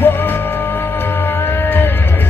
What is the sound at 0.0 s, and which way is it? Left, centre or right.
Music, left.